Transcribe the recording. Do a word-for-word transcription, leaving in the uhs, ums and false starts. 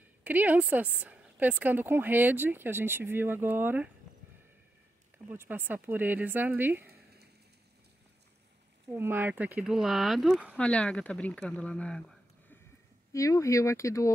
Crianças pescando com rede, que a gente viu agora. Acabou de passar por eles ali. O mar tá aqui do lado. Olha a Agatha brincando lá na água. E o rio aqui do